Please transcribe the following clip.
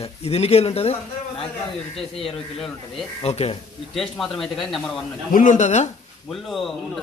ఇది ఎన్ని కేజీలు ఉంటుంది? మాక్సిమం ఇది వచ్చేసి 20 కిలోలు ఉంటుంది. ఓకే. ఈ టేస్ట్ మాత్రం అయితే కానీ నెంబర్ 1. ముళ్ళు ఉంటుందా? ముళ్ళు.